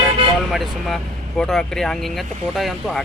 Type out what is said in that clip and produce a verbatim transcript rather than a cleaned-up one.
ಕಾಲ್ ಮಾಡಿ ಸುಮ್ಮ ಫೋಟೋ ಹಾಕ್ರಿ, ಹಂಗೆ ಹಿಂಗೆ ಅಂತ ಫೋಟೋ ಅಂತೂ.